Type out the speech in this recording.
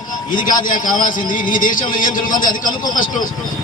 ఇది కాదు కావాల్సింది, నీ దేశంలో ఏం జరుగుతుంది అది కనుక్కో ఫస్ట్.